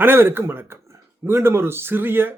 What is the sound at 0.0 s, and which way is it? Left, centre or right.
A man's voice, right.